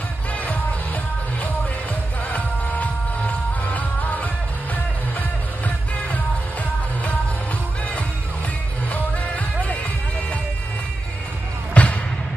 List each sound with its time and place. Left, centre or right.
2.3 s music: left
8.9 s music: left
11.7 s music: left